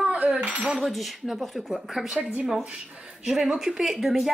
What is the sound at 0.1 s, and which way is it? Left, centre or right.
Speech, right.